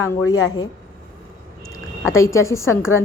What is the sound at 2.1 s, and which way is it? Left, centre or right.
Speech, centre.